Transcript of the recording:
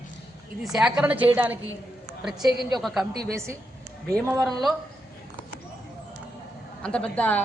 ఇది సేకరణ చేయడానికి ప్రత్యేకించి ఒక కమిటీ వేసి భీమవరంలో అంత పెద్ద